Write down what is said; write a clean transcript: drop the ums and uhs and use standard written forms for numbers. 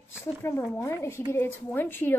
Slip number 1, if you get it, it's one Cheeto.